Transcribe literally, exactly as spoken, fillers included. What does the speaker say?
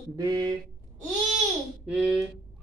D. E. A.